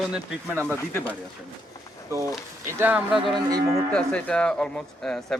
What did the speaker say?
ধরনের ট্রিটমেন্ট আমরা দিতে পারি আসলে। তো এটা আমরা ধরেন এই মুহূর্তে আছে, এটা অলমোস্ট।